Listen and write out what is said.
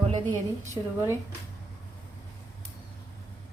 বলে দিয়ে দিই, শুরু করি।